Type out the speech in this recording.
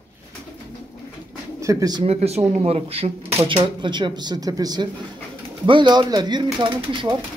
Tepesi mepesi 10 numara kuşun. Paça yapısı tepesi. Böyle abiler 20 tane kuş var.